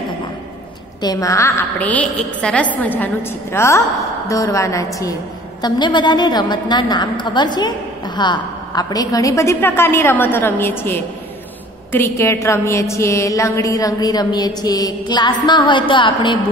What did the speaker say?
કલા. તેમાં આપણે એક સરસ મજાનું ચિત્ર દોરવાના છીએ. તમને બધાને રમતના નામ ખબર છે? હા, આપણે ઘણી બધી પ્રકારની રમતો રમીએ છીએ. ક્રિકેટ રમીએ છીએ, લંગડી રંગડી રમીએ છીએ. ક્લાસમાં હોય તો આપણે.